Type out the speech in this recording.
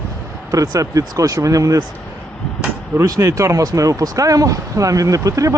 Прицеп від скочування вниз. Ручний тормоз ми опускаємо, нам він не потрібен.